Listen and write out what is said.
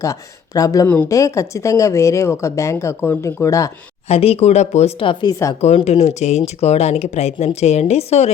Problem ఉంటే ఖచ్చితంగా వేరే ఒక బ్యాంక్ అకౌంట్ని కూడా, అది కూడా పోస్ట్ ఆఫీస్ అకౌంట్ను చేయించుకోవడానికి ప్రయత్నం చేయండి. సో.